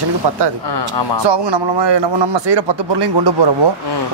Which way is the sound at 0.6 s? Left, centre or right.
Left.